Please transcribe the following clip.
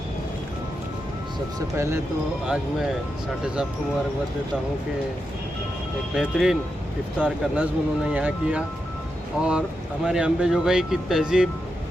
सबसे पहले तो आज मैं साठे साहब को मुबारकबाद देता हूँ कि एक बेहतरीन इफ्तार का नज़्म उन्होंने यहाँ किया और हमारे अम्बेजोगाई की तहज़ीब।